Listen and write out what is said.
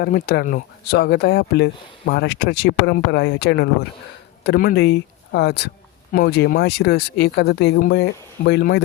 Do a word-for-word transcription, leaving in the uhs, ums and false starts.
तर मित्रांनो, स्वागत आहे आपलं महाराष्ट्राची परंपरा या चॅनलवर. तर मंडळी, आज मौजे माळशिरस एक आदत एक बै बैल मैदान.